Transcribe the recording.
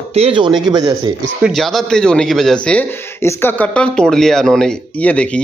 तेज होने की वजह से, स्पीड ज़्यादा तेज होने की वजह से इसका कटर तोड़ लिया उन्होंने। ये देखिए।